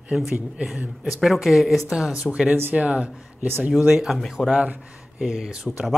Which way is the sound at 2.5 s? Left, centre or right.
Right.